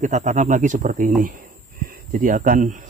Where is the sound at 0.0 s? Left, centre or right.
Right.